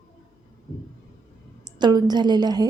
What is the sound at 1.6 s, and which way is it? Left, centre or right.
A woman's voice, centre.